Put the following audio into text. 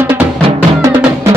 (no speech)